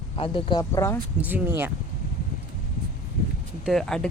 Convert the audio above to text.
அதுக்கப்புறம் ஜினியா. இது.